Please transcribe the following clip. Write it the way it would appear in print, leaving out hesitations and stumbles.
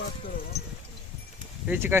याची काय?